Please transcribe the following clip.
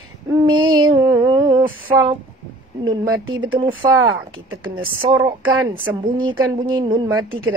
Min fad. Nun mati bertemu fa. Kita kena sorokkan, sembunyikan bunyi nun mati ke